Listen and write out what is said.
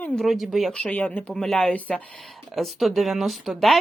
Вроді би, якщо я не помиляюся, 199.